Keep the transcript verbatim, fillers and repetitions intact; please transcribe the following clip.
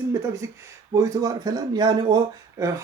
metafizik boyutu var falan. Yani o e,